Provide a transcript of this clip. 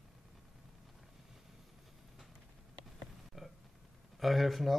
I have now